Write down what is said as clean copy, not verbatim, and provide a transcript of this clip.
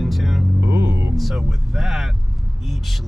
Tune. Ooh. So with that, each